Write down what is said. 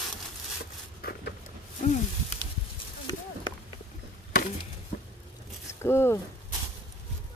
It's good.